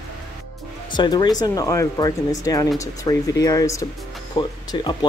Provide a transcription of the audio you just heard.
So the reason I've broken this down into three videos to upload